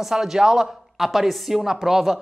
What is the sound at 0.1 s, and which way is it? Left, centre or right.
Speech, centre.